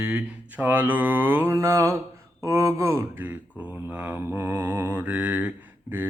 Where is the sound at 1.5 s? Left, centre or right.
Right.